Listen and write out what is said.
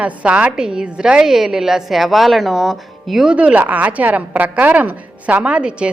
సాటి ఇజ్రాయేలీల శవాలను యూదుల ఆచారం ప్రకారం సమాధి.